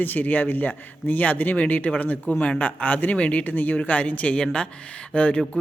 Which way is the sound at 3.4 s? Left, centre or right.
Left.